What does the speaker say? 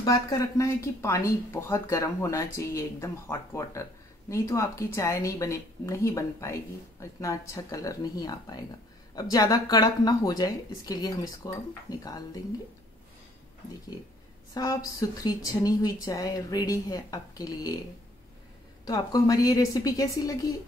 बात का रखना है कि पानी बहुत गर्म होना चाहिए, एकदम हॉट वाटर, नहीं तो आपकी चाय नहीं बन पाएगी और इतना अच्छा कलर नहीं आ पाएगा। अब ज़्यादा कड़क ना हो जाए इसके लिए हम इसको अब निकाल देंगे। देखिए साफ सुथरी छनी हुई चाय रेडी है आपके लिए। तो आपको हमारी ये रेसिपी कैसी लगी?